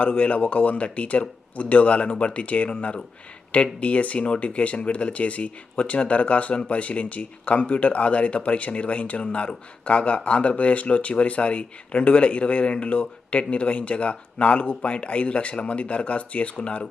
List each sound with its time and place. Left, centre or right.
0.0 s speech: left